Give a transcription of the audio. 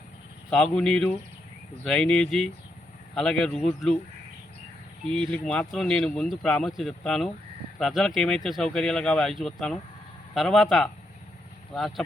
తాగునీరు, డ్రైనేజీ, అలాగే రోడ్లు, వీటికి మాత్రం నేను ముందు ప్రాముఖ్యత ఇస్తాను. ప్రజలకు ఏమైతే సౌకర్యాలు కావాలో అవి చూస్తాను. తర్వాత రాష్ట్ర.